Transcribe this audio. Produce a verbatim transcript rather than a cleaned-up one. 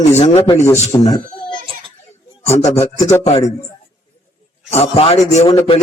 నిజంగా పెళ్లి చేసుకున్నాడు. అంత భక్తితో పాడింది. ఆ పాడి దేవుణ్ణి పెళ్లి.